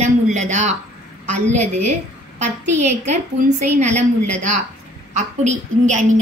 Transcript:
உள்ளதா அல்லது 10 ஏக்கர் புன்செய் நலம் உள்ளதா? அப்படி இங்கே நீங்கள்.